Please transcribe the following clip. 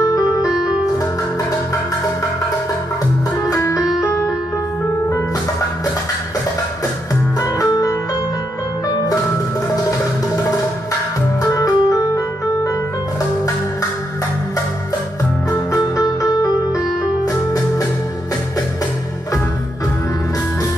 (no speech)